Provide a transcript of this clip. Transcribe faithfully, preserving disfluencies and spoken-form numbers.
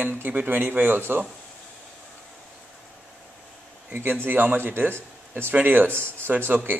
Can keep it twenty-five also. You can see how much it is. It's twenty hertz, so it's okay.